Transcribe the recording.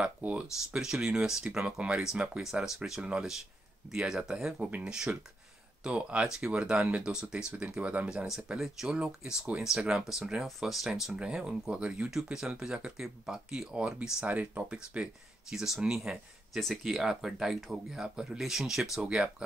आपको spiritual university Brahma Kumaris में आपको ये सारा स्पिरिचुअल नॉलेज दिया जाता है, वो भी निःशुल्क। तो आज के वरदान में 223वें दिन के वरदान में जाने से पहले जो लोग इसको इंस्टाग्राम पर सुन रहे हैं और फर्स्ट टाइम सुन रहे हैं, उनको अगर यूट्यूब के चैनल पर जाकर के बाकी और भी सारे टॉपिक्स पे चीज़ें सुननी हैं, जैसे कि आपका डाइट हो गया, आपका रिलेशनशिप्स हो गया, आपका।